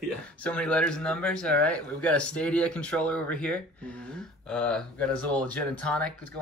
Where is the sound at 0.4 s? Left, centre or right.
Centre.